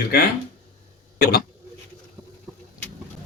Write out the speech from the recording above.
இருக்கேன்.